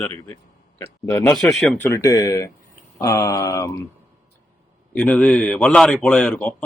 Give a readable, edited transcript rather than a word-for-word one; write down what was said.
தான் இருக்குது. இந்த நர்சர்ஷியம் சொல்லிட்டு என்னது வல்லாரை போல இருக்கும்.